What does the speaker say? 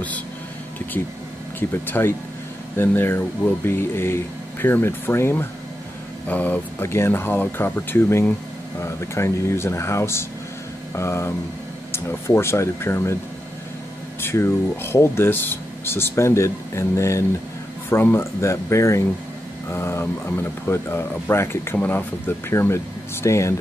To keep it tight. Then there will be a pyramid frame of, again, hollow copper tubing, the kind you use in a house, a four-sided pyramid to hold this suspended, and then from that bearing I'm going to put a bracket coming off of the pyramid stand.